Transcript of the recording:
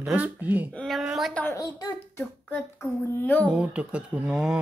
Terus piye? Yang motong itu deket gunung. Oh, deket gunung.